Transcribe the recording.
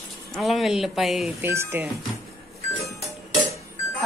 అల్లం వెల్లుల్లిపాయ పేస్ట్.